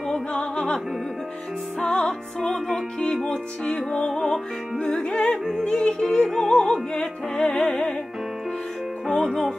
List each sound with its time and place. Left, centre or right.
0.1 s music: left
1.8 s music: centre
6.0 s music: centre
9.0 s music: centre